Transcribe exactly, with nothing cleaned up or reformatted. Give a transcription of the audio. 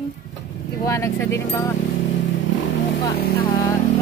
Liwanag sa dilim baka mukha. Ah,